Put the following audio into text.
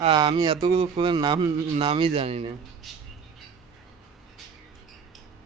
আমি এতগুলো ফুলের নামই জানি না।